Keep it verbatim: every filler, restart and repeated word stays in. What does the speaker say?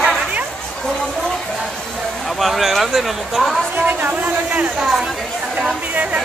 Noria? Vamos a la Noria Grande, nos montamos. Sí, venga, vamos a la Noria Grande. Sí, hacemos un vídeo desde.